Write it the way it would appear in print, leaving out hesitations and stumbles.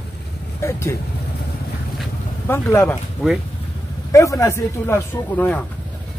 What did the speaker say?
E cɛ, Banque laban. Oui. E fana se to la so kɔnɔ yan.